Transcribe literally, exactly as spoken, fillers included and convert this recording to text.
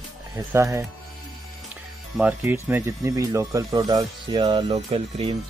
हिस्सा है। मार्केट्स में जितनी भी लोकल प्रोडक्ट्स या लोकल क्रीम्स।